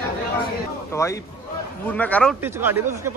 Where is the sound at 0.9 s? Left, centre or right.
Centre.